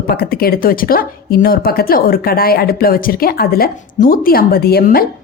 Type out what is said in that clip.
பக்கத்துக்கு எடுத்து வச்சுக்கலாம். இன்னொரு பக்கத்தில் ஒரு கடாய் அடுப்பில் வச்சுருக்கேன். அதில் 150 ml.